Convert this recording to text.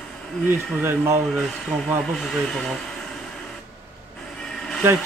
Lui, il est supposé être mort, je comprends pas pourquoi il est pas mort.